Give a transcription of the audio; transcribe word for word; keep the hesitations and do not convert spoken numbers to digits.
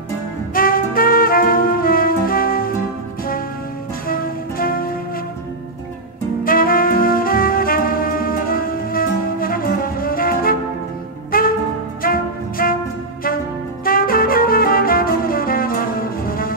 (no speech)